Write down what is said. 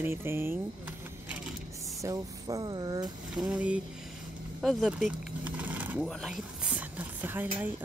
Anything so far, only the big lights. That's the highlight.